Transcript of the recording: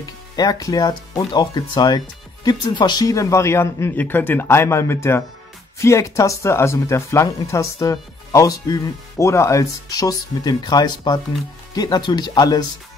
Erklärt und auch gezeigt. Gibt es in verschiedenen Varianten. Ihr könnt den einmal mit der Viereck-Taste, also mit der Flankentaste, ausüben oder als Schuss mit dem Kreisbutton. Geht natürlich alles.